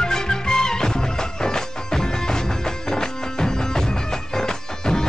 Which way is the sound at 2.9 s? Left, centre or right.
Centre.